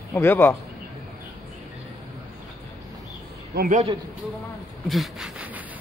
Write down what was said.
Ngombe apa? Ngombe aja.